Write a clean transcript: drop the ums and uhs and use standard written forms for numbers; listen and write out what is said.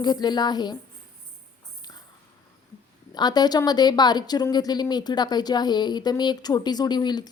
घेतलेला आहे. आता याच्यामध्ये बारीक चिरून घेतलेली मेथी टाकायची आहे. इथं मी एक छोटी जुडी होईल.